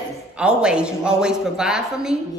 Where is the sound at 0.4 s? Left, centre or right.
Centre.